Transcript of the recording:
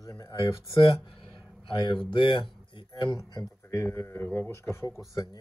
В режиме AFC, AFD и M ловушка фокуса не